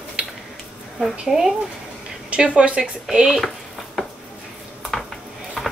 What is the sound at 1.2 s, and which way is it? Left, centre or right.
Speech, centre.